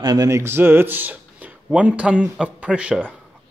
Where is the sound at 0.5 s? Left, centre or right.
Right.